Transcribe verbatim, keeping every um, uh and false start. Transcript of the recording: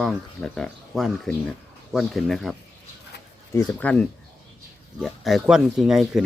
องแล้วก็ควันขึ้นนะควันขึ้นนะครับ ที่สำคัญ อย่าไอ้ควันที่ไงขึ้น